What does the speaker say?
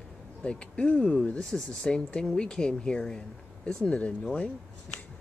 Like, ooh, this is the same thing we came here in. Isn't it annoying?